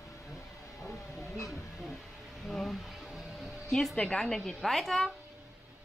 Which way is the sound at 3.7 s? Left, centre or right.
Centre.